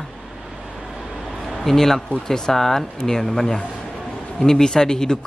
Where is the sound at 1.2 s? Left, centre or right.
Centre.